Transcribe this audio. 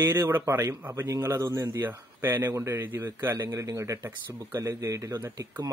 പേര് ഇവിടെ പറയും. അപ്പൊ നിങ്ങളതൊന്ന് എന്ത് ചെയ്യുക, പേന കൊണ്ട് എഴുതി വെക്കുക, അല്ലെങ്കിൽ നിങ്ങളുടെ ടെക്സ്റ്റ് ബുക്ക് അല്ലെങ്കിൽ ഗൈഡിൽ ഒന്ന് ടിക്ക്.